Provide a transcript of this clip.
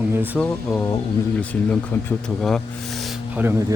통해서 움직일 수 있는 컴퓨터가 활용이.